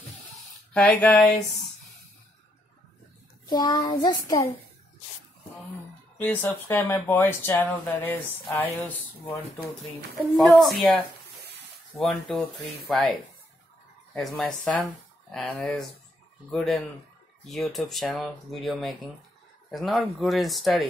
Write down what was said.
Hi guys. Yeah, just tell. Please subscribe my boy's channel, that is Ayush 123 No. Foxia 1235. Is my son and is good in YouTube channel video making. Is not good in study.